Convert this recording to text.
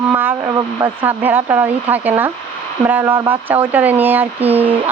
মার ভেড়া টেড়ারই থাকে না, ভেড়া লওয়ার বাচ্চা ওইটারে নিয়ে আর কি।